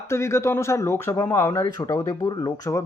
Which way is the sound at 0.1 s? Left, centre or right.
Left.